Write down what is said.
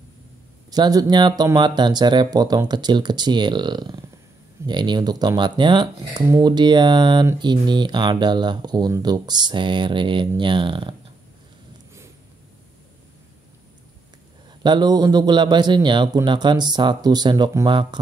Selanjutnya tomat dan serai potong kecil-kecil. Ya, ini untuk tomatnya. Kemudian ini adalah untuk serenya. Lalu untuk gula pasirnya gunakan 1 sendok makan.